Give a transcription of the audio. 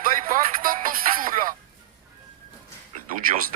Daj banknot do szczura. Dudzio.